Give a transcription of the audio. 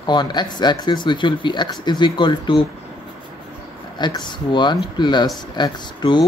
On x-axis, which will be x is equal to x1 plus x2.